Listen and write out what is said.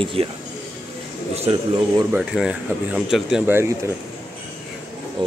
किया। इस तरफ लोग और बैठे हुए हैं। अभी हम चलते हैं बाहर की तरफ।